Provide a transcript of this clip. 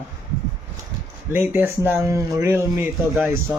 Latest ng Realme to, guys. So,